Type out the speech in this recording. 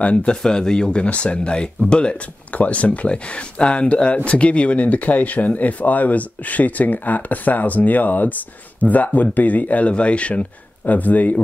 And the further you're going to send a bullet, quite simply. And to give you an indication, if I was shooting at 1,000 yards, that would be the elevation of the